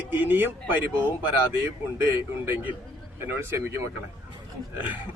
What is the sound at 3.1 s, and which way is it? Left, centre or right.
Speech, right.